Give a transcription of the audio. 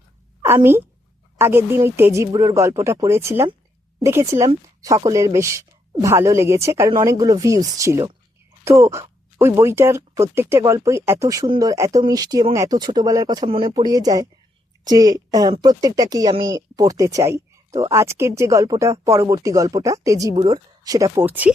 আমি আগের দিন ওই তেজি বুড়োর গল্পটা পড়েছিলাম, দেখেছিলাম সকলের বেশ ভালো লেগেছে, কারণ অনেকগুলো ভিউজ ছিল। তো ওই বইটার প্রত্যেকটা গল্পই এত সুন্দর, এত মিষ্টি এবং এত ছোটবেলার কথা মনে পড়িয়ে যায় যে প্রত্যেকটাকেই আমি পড়তে চাই। তো আজকের যে গল্পটা, পরবর্তী গল্পটা তেজি বুড়োর, সেটা পড়ছি।